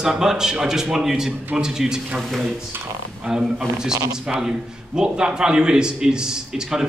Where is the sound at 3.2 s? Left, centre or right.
Centre.